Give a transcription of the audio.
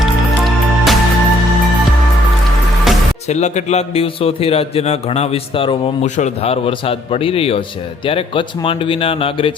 છેલ્લા કેટલાક દિવસોથી રાજ્યના ઘણા વિસ્તારોમાં મુશળધાર વરસાદ પડી રહ્યો છે, ત્યારે કચ્છ માંડવીના નાગરેચ.